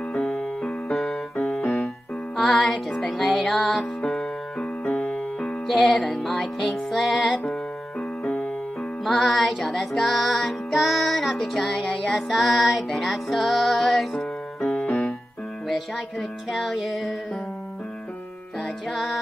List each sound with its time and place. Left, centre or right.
0.3 s music: centre
0.9 s keyboard: centre
2.3 s music: centre
5.7 s music: centre
8.2 s music: centre
9.0 s music: centre
14.6 s music: centre
14.9 s music: centre
18.6 s music: centre